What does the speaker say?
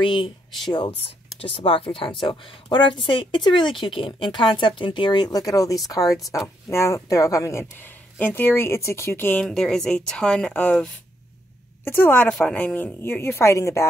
Three shields just to block 3 times. So what do I have to say? It's a really cute game. In concept, in theory, look at all these cards. Oh, now they're all coming in. In theory, it's a cute game. There is a ton of... It's a lot of fun. I mean, you're fighting a battle.